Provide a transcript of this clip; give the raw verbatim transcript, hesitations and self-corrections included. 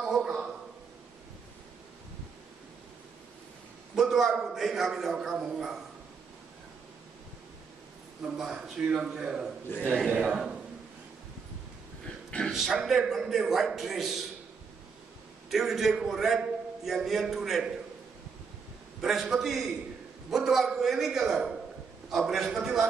होगा। बुधवार को दही खा के जाओ, काम होगा। लंबा है। श्री राम जय राम। जय जय Ram. Sunday Monday white dress, Tuesday को रेड या near to red, Brihaspati बुधवार को एनी कलर और बृहस्पतिवार।